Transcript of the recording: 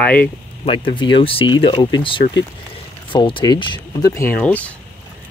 Like the VOC, the open circuit voltage of the panels.